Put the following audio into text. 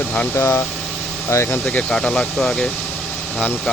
ধানটা এখান থেকে কাটা লাগতো আগে, ধান।